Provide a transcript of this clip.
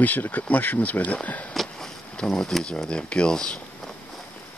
We should have cooked mushrooms with it. I don't know what these are. They have gills.